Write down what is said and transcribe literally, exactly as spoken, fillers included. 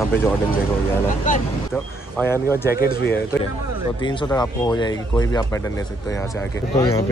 यहाँ पे जॉर्डन देखो ये वाला, तो और यहाँ के बाद जैकेट्स भी है, तो तो तीन सौ तक आपको हो जाएगी, कोई भी आप पैटर्न ले सकते हो यहाँ से आके। तो यहाँ पे।